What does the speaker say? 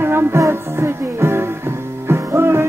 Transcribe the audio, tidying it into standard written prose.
Nuremberg City.